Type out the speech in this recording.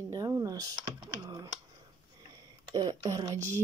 Да, у нас R1.